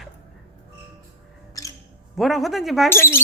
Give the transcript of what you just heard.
뭐라고 하든지 말든지.